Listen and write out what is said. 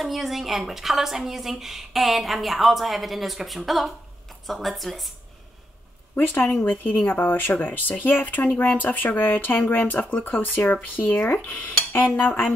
I'm using and which colors I'm using, and yeah, I also have it in the description below. So let's do this. We're starting with heating up our sugar. So here I have 20 grams of sugar, 10 grams of glucose syrup here, and now I'm